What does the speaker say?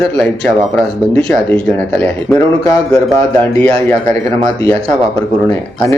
लाईटच्या वापरास बंदीचे आदेश देण्यात आले आहेत. मिरवणुका, गरबा, दांडिया या कार्यक्रमात याचा वापर करू नये. अन्यथा.